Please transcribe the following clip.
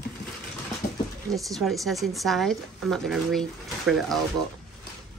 And this is what it says inside. I'm not going to read through it all, but